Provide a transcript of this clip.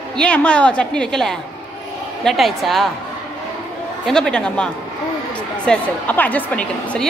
ஏன் அம்மா சட்னி வைக்கல? லேட் ஆயிடுச்சா? எங்கே போயிட்டாங்க அம்மா? சரி சரி, அப்போ அட்ஜஸ்ட் பண்ணிக்கணும், சரியா?